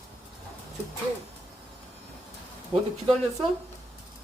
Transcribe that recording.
좋지? 원두 기다렸어?